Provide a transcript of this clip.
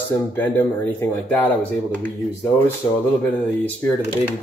Them, bend them, or anything like that. I was able to reuse those. So a little bit of the spirit of the baby.